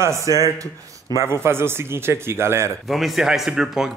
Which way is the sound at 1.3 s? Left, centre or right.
Right.